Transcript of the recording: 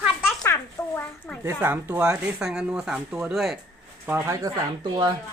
พัดได้สามตัวเหมือนกัน ได้สามตัวได้ซังกานัวสามตัวด้วยปอพัดก็สามตัว